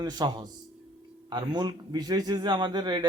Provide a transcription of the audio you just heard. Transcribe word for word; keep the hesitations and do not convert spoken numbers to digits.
সহজ। আর মূল বিষয় হচ্ছে যে আমাদের এটা।